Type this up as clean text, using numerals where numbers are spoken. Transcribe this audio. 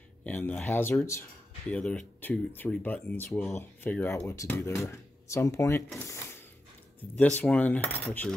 and the hazards. The other 2-3 buttons will figure out what to do there at some point. This one, which is